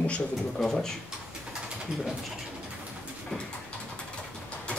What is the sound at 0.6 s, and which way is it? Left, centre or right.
Speech, centre.